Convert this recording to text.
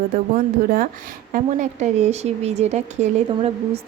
তো বন্ধুরা, এমন একটা রেসিপি যেটা খেলে তোমরা বুঝতে